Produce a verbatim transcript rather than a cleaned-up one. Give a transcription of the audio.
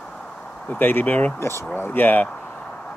The Daily Mirror? Yes, all right. Yeah.